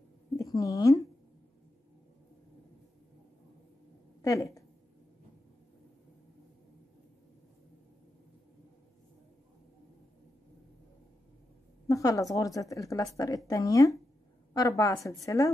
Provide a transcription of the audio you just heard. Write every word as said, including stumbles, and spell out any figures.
اتنين، تلاتة. نخلص غرزة ال cluster التانية، أربعة سلسلة.